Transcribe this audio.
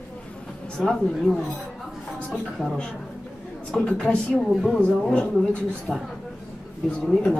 Славная, милая, сколько хорошего, сколько красивого было заложено в эти уста. Без вины.